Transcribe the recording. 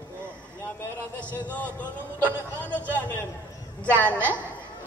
Μια μέρα δεν σε δω, το νου μου τον εχάνω, Τζάνε. Τζάνε.